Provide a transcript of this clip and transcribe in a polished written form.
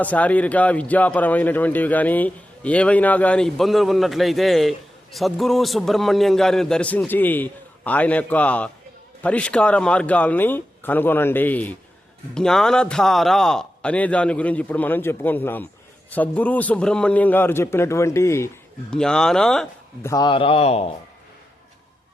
శారీరక విద్యాపరమైనటువంటివి కానీ ఏవైనా కానీ ఇబ్బందులు ఉన్నట్లయితే సద్గురు సుబ్రహ్మణ్యం గారిని దర్శించి ఆయన యొక్క పరిష్కార మార్గాల్ని కనుగొనండి. జ్ఞానధార అనే దాని గురించి ఇప్పుడు మనం చెప్పుకుంటున్నాం. సద్గురు సుబ్రహ్మణ్యం గారు చెప్పినటువంటి జ్ఞానధార.